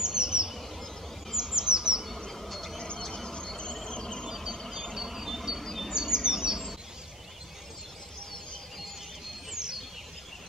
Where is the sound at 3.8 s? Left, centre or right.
Left.